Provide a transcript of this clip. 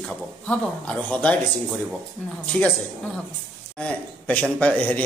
খাব। হ'ব। আৰু সদায় ড্ৰেছিং কৰিব। হ'ব। ঠিক আছে। হ'ব। পেচেণ্ট হেৰি।